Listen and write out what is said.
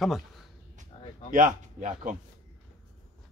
Come on. Ja, ja, komm.